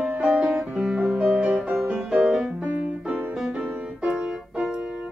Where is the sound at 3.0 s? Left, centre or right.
Centre.